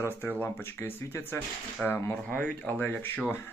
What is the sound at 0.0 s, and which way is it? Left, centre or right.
Speech, left.